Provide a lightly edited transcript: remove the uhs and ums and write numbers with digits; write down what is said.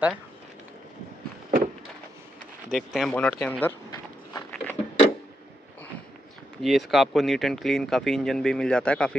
है। देखते हैं बोनट के अंदर, ये इसका आपको neat and clean काफ़ी इंजन भी मिल जाता है, काफ़ी।